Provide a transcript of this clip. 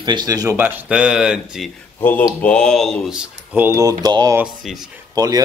Festejou bastante, rolou bolos, rolou doces. Poliana.